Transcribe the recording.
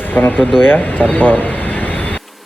কোনো একটু দইয়া তারপর।